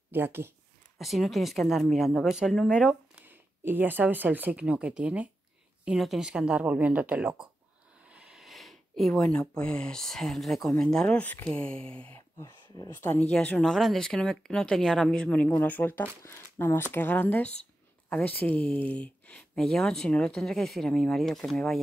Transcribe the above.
De aquí. Así no tienes que andar mirando. Ves el número y ya sabes el signo que tiene y no tienes que andar volviéndote loco. Y bueno, pues recomendaros que esta anilla es una grande, es que no tenía ahora mismo ninguna suelta, nada más que grandes. A ver si me llegan, si no le tendré que decir a mi marido que me vaya.